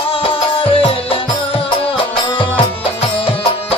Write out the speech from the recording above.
আর এলে না।